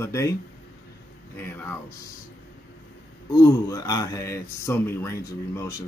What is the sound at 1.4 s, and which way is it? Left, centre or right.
Speech, centre.